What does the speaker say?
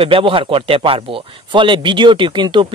ব্যবহার করতে পারবো। ফলে ভিডিওটি কিন্তু।